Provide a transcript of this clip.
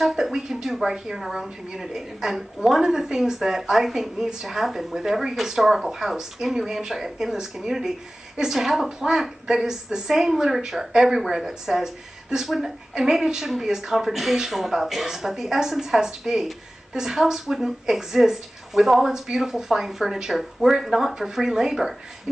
Stuff that we can do right here in our own community. And one of the things that I think needs to happen with every historical house in New Hampshire and in this community is to have a plaque that is the same literature everywhere that says this wouldn't, and maybe it shouldn't be as confrontational about this, but the essence has to be, this house wouldn't exist with all its beautiful fine furniture were it not for free labor.